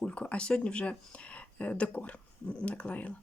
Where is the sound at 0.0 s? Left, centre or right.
Centre.